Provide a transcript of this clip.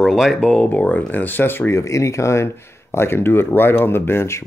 a light bulb or an accessory of any kind. I can do it right on the bench.